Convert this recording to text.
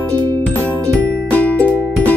(no speech)